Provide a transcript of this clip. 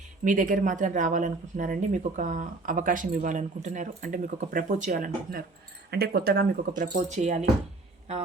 మీ దగ్గర మాత్రం రావాలనుకుంటున్నారండి. మీకు ఒక అవకాశం ఇవ్వాలనుకుంటున్నారు. అంటే మీకు ఒక ప్రపోజ్ చేయాలనుకుంటున్నారు. అంటే కొత్తగా మీకు ఒక ప్రపోజ్ చేయాలి.